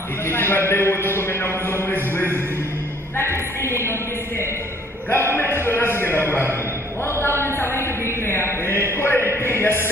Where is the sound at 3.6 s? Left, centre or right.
Left.